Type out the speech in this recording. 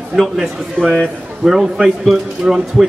Not Leicester Square. We're on Facebook, we're on Twitter.